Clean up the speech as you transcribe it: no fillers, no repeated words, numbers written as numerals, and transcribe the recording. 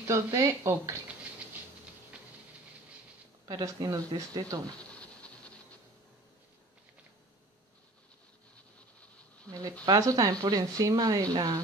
De ocre para que nos dé este tono. Me le paso también por encima de la